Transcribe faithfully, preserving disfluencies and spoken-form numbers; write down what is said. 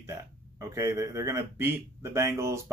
That. Okay, they're, they're gonna beat the Bengals.